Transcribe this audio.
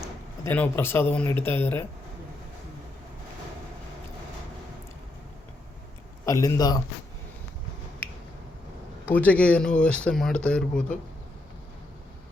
ಅದೇನೋ ಪ್ರಸಾದವನ್ನು ಇಡ್ತಾ ಇದ್ದಾರೆ. ಅಲ್ಲಿಂದ ಪೂಜೆಗೆ ಏನೋ ವ್ಯವಸ್ಥೆ ಮಾಡ್ತಾ ಇರ್ಬೋದು.